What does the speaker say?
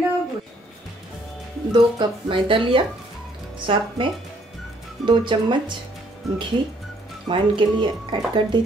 2 cup मैदा लिया, साथ में 2 चम्मच घी माइन के लिए ऐड कर दी।